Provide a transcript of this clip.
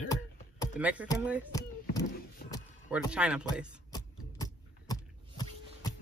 The Mexican place? Or the China place?